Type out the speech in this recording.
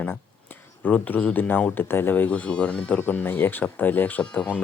না। রৌদ্র যদি না উঠে তাহলে ভাই গোসল করানোর দরকার নাই। এক সপ্তাহ হইলে এক সপ্তাহ, 15।